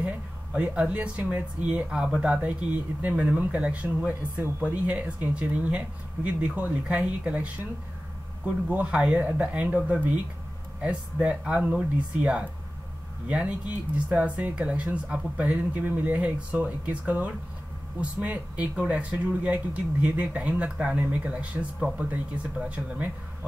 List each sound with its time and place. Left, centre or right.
0.0 s speech: centre
8.6 s speech: centre